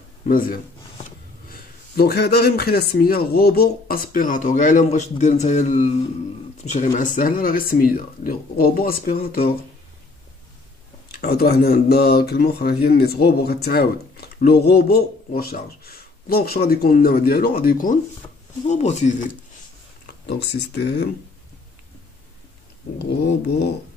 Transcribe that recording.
مزيان. Donc هذا غير من خلال السمية robot aspirateur، كاع الا مبغيتش دير نتايا تمشي غير مع السهلة، راه غير السمية robot aspirateur. عاود راه هنا عندنا كلمة أخرى هي النيت روبو كتعاود، le robot recharge. Donc شنو غادي يكون النوع ديالو؟ غادي يكون robotisé. Donc système robot.